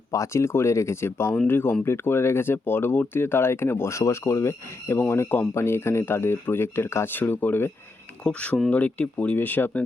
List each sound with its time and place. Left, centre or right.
0.1 s speech: left
8.2 s speech: centre